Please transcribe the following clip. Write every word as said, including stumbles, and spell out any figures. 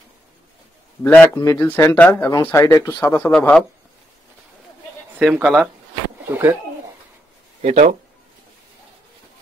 Black middle centre এবং সাইডে একটু সাদা সাদা ভাব, সেম কালার চোখের এটাও।